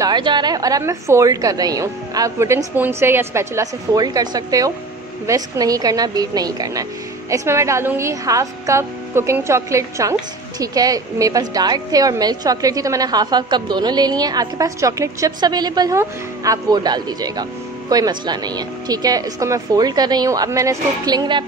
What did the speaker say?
जा रहा है और अब मैं फ़ोल्ड कर रही हूँ। आप वुडन स्पून से या स्पैचुला से फ़ोल्ड कर सकते हो, विस्क नहीं करना, बीट नहीं करना है। इसमें मैं डालूँगी half cup cooking chocolate chunks, ठीक है। मेरे पास डार्क थे और मिल्क चॉकलेट थी तो मैंने half half cup दोनों ले लिए हैं। आपके पास chocolate chips available हो आप वो डाल दीजिएगा, कोई मसला नहीं है, ठीक है। इसको मैं फ़ोल्ड कर रही हूँ। अब मैंने इसको क्लिंग रैप